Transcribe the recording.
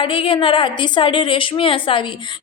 साडी घेणार आहात ती साडी रेशमी असावी.